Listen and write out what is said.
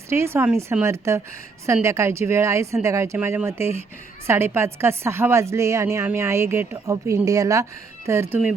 श्री स्वामी समर्थ. संध्याकाळची वेळ आहे. संध्याकाळचे माझ्या मते 5:30 का 6 वाजले आणि आम्ही आहे गेट ऑफ इंडियाला. तर तुम्ही.